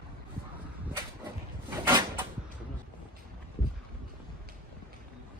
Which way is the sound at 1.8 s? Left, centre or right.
Centre.